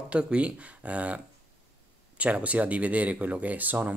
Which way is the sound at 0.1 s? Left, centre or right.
Right.